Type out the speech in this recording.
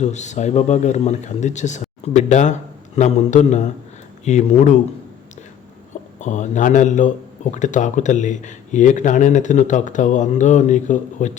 సాయిబాబా గారు మనకి అందించే బిడ్డ, నా ముందున్న ఈ మూడు నాణాల్లో ఒకటి తాకు తల్లి. ఏ నాణ్యాన్ని నువ్వు తాకుతావో అందులో నీకు వచ్చే.